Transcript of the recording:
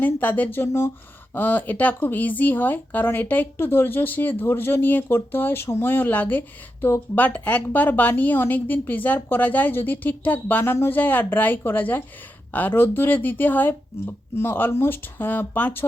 তাদের জন্য এটা খুব ইজি হয়, কারণ এটা একটু ধৈর্য নিয়ে করতে হয়, সময়ও লাগে তো। বাট একবার বানিয়ে অনেক দিন প্রিজার্ভ করা যায় যদি ঠিকঠাক বানানো যায় আর ড্রাই করা যায়। আর রোদ্দুরে দিতে হয় অলমোস্ট 5-6।